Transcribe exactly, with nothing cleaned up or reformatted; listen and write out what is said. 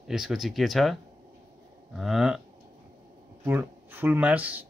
यसको चाहिँ के छ, फुल मार्क्स।